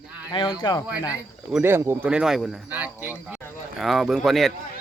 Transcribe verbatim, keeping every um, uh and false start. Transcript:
ให้ของเจ้าขนาด อุ่นเด้ของผมตัวน้อยๆพุ่นนะ เอาเบิ่งพอเนตร